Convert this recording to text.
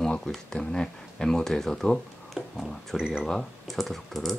공학구이기 때문에 M 모드에서도 조리개와 셔터 속도를.